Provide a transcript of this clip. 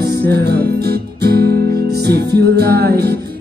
Yourself. 'Cause if you like.